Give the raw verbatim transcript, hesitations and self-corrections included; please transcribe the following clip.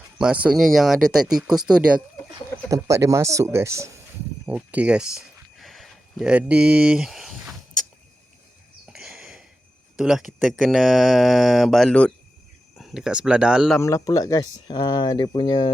Maksudnya yang ada tai tikus tu dia tempat dia masuk guys. Okey guys. Jadi itulah kita kena balut dekat sebelah dalam lah pula guys. Ha, dia punya.